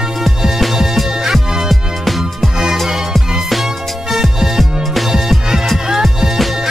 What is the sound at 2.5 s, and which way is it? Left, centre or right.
Music, centre.